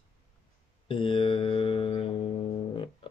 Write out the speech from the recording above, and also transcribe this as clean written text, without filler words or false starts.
Et